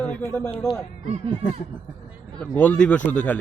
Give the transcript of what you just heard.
গোল দিবে শুধু খালি।